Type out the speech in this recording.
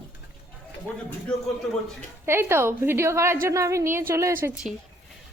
বলছি ভিডিও করতে বলছি। এই তো ভিডিও করার জন্য আমি নিয়ে চলে এসেছি।